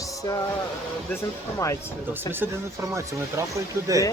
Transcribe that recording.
Дезінформацією. Та в смысле дезінформація, вони трахають людей.